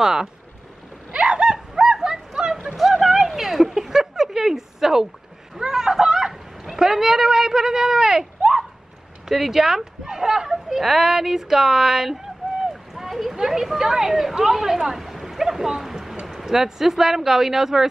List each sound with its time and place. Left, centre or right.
0.0 s speech: centre
1.1 s a sound: right
5.6 s speech: centre
9.3 s speech: centre